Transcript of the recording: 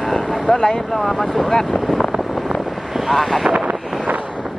Atau lain lo masuk kan. Ah, kato.